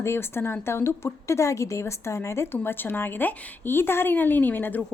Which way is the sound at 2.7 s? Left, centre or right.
Left.